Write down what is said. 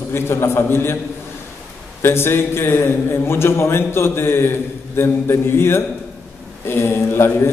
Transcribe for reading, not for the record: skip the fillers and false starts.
Jesucristo en la familia. Pensé que en muchos momentos de mi vida, en la vivencia